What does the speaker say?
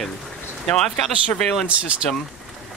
Now I've got a surveillance system.